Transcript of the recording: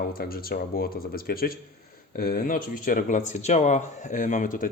Także trzeba było to zabezpieczyć. No oczywiście regulacja działa. Mamy tutaj